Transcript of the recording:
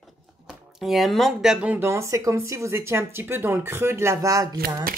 Il y a un manque d'abondance. C'est comme si vous étiez un petit peu dans le creux de la vague, là. Hein.